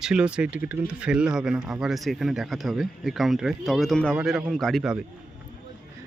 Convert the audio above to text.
ছিল সেই টিকিটটা কিন্তু ফেললে হবে না, আবার এসে এখানে দেখাতে হবে এই কাউন্টারে, তবে তোমরা আবার এরকম গাড়ি পাবে।